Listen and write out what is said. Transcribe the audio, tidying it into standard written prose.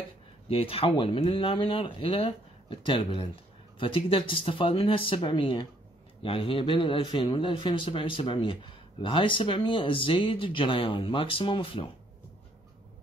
يتحول من ال laminar إلى ال turbulent، فتقدر تستفاد منها ال 700، يعني هي بين ال 2000 وال 2700 700، هاي 700 تزيد الجريان maximum flow.